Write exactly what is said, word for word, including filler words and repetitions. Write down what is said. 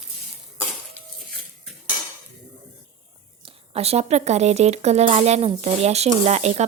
अशा प्रकारे red colour आल्यानंतर या शेवला एका.